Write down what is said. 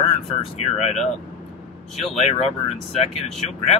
Burn first gear right up. She'll lay rubber in second, and she'll grab.